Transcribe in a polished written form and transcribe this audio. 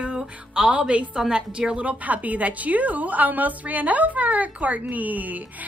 All based on that dear little puppy that you almost ran over, Courtney.